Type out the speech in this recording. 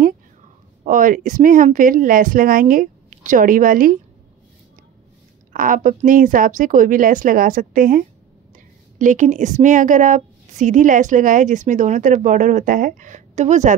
और इसमें हम फिर लेस लगाएंगे चौड़ी वाली। आप अपने हिसाब से कोई भी लेस लगा सकते हैं, लेकिन इसमें अगर आप सीधी लेस लगाएं जिसमें दोनों तरफ बॉर्डर होता है तो वो ज़्यादा।